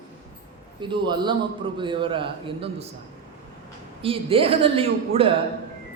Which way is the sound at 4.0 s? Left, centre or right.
Right.